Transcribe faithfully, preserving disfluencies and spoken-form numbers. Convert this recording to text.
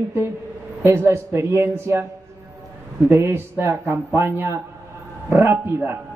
Es la experiencia de esta campaña rápida.